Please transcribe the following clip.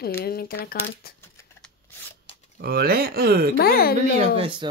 Mi viene in mente la carta. Olè, che bellino questo.